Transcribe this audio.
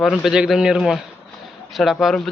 रुपये एकदम निर्मळ. सडा.